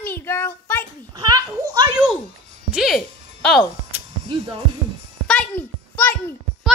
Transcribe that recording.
Me, girl. Fight me. Who are you? Jit. Oh, you don't. Fight me. Fight me.